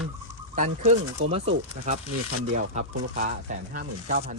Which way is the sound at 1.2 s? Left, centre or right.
Right.